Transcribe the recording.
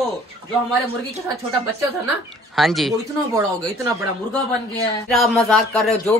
जो हमारे मुर्गी के साथ छोटा बच्चा था ना, हाँ जी, वो इतना बड़ा हो गया, इतना बड़ा मुर्गा बन गया है। आप मजाक कर रहे हो, जो।